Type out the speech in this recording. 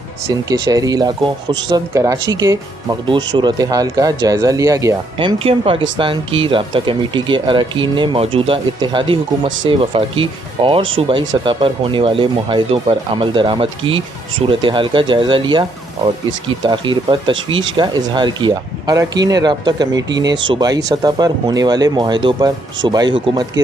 सिंध के शहरी इलाकों, खुसूसन कराची के मखदूश सूरत हाल का जायज़ा लिया गया। MQM Pakistan की राब्ता कमेटी के अरकान ने मौजूदा इत्तेहादी हुकूमत से वफाकी और सूबाई सतह पर होने वाले मुआहिदों पर अमल दरामद की सूरत हाल का जायज़ा लिया और इसकी ताख़ीर पर तशवीश का इजहार किया। अरकान राब्ता कमेटी ने सूबाई सतह पर होने वाले मुआहिदों पर सूबाई हुकूमत के।